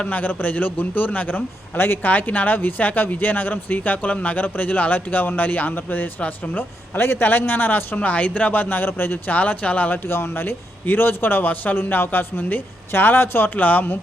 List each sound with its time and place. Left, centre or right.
0.0 s speech: left
6.1 s speech: left
6.6 s speech: left
9.3 s speech: left
10.1 s speech: left